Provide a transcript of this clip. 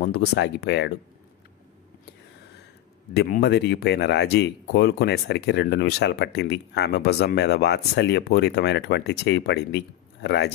ముందుకు సాగిపోయాడు. దిమ్మ తిరిగిపోయిన రాజీ కోలుకునేసరికి 2 నిమిషాలు పట్టింది. ఆమె భుజం మీద వాత్సల్యపూరితమైనటువంటి చేయి పడింది. రాజీ.